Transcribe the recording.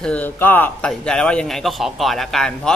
ธอก็ตัดสินใจแล้วว่ายังไงก็ขอกอดแล้วกันเพราะ